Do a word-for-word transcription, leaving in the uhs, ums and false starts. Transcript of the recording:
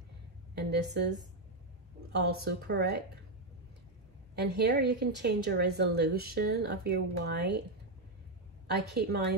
And this is also correct. And here you can change your resolution of your white. I keep mine.